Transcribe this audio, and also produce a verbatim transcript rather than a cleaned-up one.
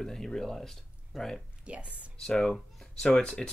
Than he realized, right? Yes. So, so it's it's.